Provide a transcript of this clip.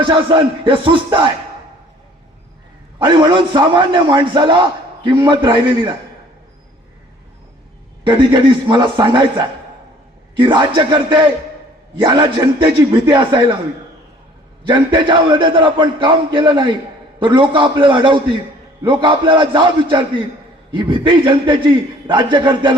प्रशासन हे सुस्त आहे आणि म्हणून सामान्य माणसाला किंमत राहिलेली नाही. कधी कधी मला सांगायचं आहे की राज्यकर्ते यांना जनतेची भीती असायला हवी. जनतेच्या मध्ये जर आपण काम केलं नाही तर लोक आपल्याला अडवतील, लोक आपल्याला जाब विचारतील. ही भीती जनतेची राज्यकर्त्यांना.